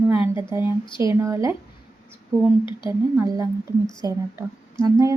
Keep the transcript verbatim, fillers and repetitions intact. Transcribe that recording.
വേണ്ടത്. ഞാൻ ചെയ്യണ പോലെ സ്പൂൺ ഇട്ടിട്ട് തന്നെ നല്ല അങ്ങോട്ട് മിക്സ് ചെയ്യണം കേട്ടോ. നന്നായി.